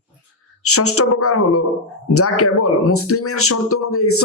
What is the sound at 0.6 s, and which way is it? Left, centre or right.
Speech, left.